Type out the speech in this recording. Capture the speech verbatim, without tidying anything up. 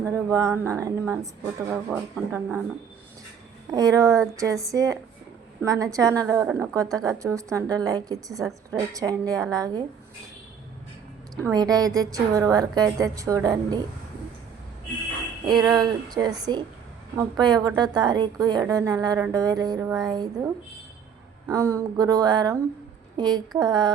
అందరూ బాగున్నారని మనస్ఫూర్తిగా కోరుకుంటున్నాను. ఈరోజు వచ్చేసి మన ఛానల్ ఎవరైనా కొత్తగా చూస్తుంటే లైక్ ఇచ్చి సబ్స్క్రైబ్ చేయండి. అలాగే వీడియో అయితే చివరి వరకు అయితే చూడండి. ఈరోజు వచ్చేసి ముప్పై ఒకటో తారీఖు ఏడో నెల రెండు వేల ఇరవై ఐదు గురువారం. ఇక.